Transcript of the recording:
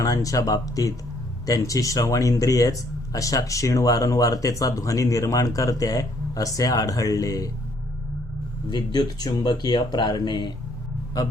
जणांच्या बाबतीत त्यांची श्रवणेंद्रियेच अशा क्षीण वारंवारतेचा ध्वनी निर्माण करतेय असे आढळले. विद्युतचुंबकीय प्रारणे.